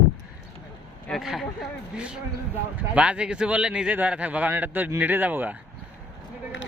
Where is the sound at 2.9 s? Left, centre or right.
Centre.